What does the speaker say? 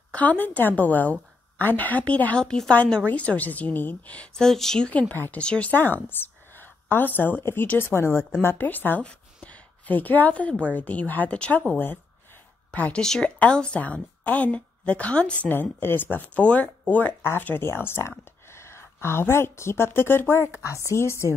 Comment down below. I'm happy to help you find the resources you need so that you can practice your sounds. Also, if you just want to look them up yourself, figure out the word that you had the trouble with, practice your L sound and the consonant that is before or after the L sound. All right, keep up the good work. I'll see you soon.